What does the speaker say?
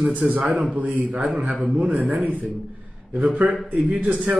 That says, I don't believe, I don't have emunah in anything, if you just tell